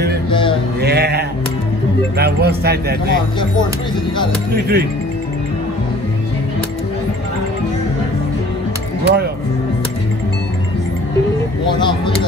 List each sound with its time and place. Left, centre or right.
0.3 s male singing: centre
0.7 s sheep: right
2.1 s speech: right
4.5 s speech: right
9.0 s speech: right
11.6 s speech: centre